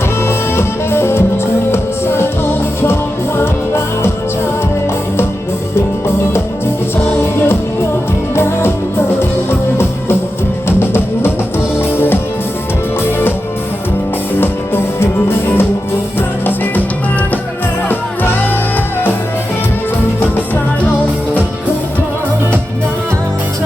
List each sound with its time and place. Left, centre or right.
0.3 s music: left
3.3 s music: left
8.4 s music: left
10.7 s music: left
14.3 s music: left